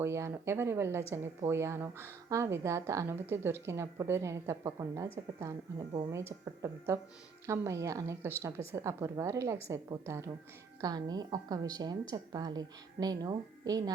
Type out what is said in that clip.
ఎవరి వల్ల చనిపోయానో ఆ విధాత అనుమతి దొరికినప్పుడు నేను తప్పకుండా చెబుతాను అని భూమి చెప్పడంతో అమ్మయ్య అని కృష్ణప్రసాద్, అపూర్వ రిలాక్స్ అయిపోతారు. కానీ ఒక్క విషయం చెప్పాలి, నేను ఈ.